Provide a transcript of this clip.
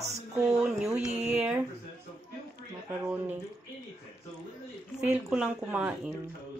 Pasko, New Year. Macaroni. Feel ko lang kumain.